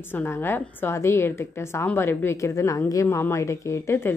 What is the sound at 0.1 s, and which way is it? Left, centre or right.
A woman's voice, left.